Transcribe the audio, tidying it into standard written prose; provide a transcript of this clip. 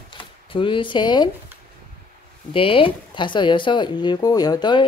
둘, 셋, 넷, 다섯, 여섯, 일곱, 여덟,